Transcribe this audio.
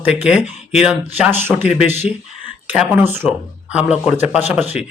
থেকে ইরান 400টির বেশি ক্ষেপণাস্ত্র হামলা করেছে। পাশাপাশি।